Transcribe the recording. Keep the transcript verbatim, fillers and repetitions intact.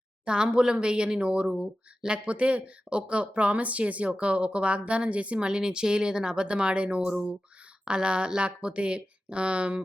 తాంబూలం వెయ్యని నోరు, లేకపోతే ఒక ప్రామిస్ చేసి, ఒక ఒక వాగ్దానం చేసి మళ్ళీ నేను చేయలేదని అబద్ధమాడే నోరు, అలా లేకపోతే ఆహ్,